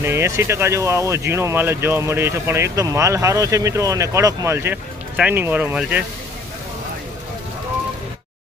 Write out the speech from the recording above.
અને 80% જેવો આવો ઝીણો માલ જ જોવા મળે છે, પણ એકદમ માલ સારો છે મિત્રો અને કડક માલ છે, શાઇનિંગવાળો માલ છે.